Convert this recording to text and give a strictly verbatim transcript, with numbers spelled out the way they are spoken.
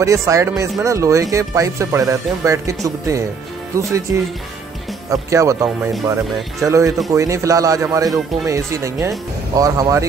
पर ये साइड में इसमें ना लोहे के पाइप से पड़े रहते हैं, बैठ के चुभते हैं। दूसरी चीज़ अब क्या बताऊं मैं इन बारे में, चलो ये तो कोई नहीं। फिलहाल आज हमारे लोगों में एसी नहीं है और हमारी।